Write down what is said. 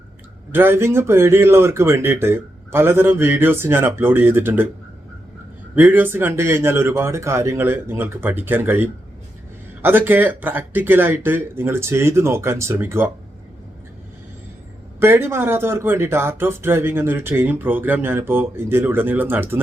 Driving പേടിയുള്ളവർക്ക് വേണ്ടിയിട്ട് പലതരം videos ഞാൻ അപ്ലോഡ് ചെയ്തിട്ടുണ്ട്. വീഡിയോസ് കണ്ടു കഴിഞ്ഞാൽ ഒരുപാട് കാര്യങ്ങൾ നിങ്ങൾക്ക് പഠിക്കാൻ കഴിയും. അതൊക്കെ പ്രാക്ടിക്കലായിട്ട് നിങ്ങൾ ചെയ്തു നോക്കാൻ ശ്രമിക്കുക. പേടി മാറാത്തവർക്ക് വേണ്ടിയിട്ട് art of driving എന്നൊരു ട്രെയിനിങ് പ്രോഗ്രാം ഞാനിപ്പോൾ ഇന്ത്യയിലുടനീളം നടത്തുന്നുണ്ട്.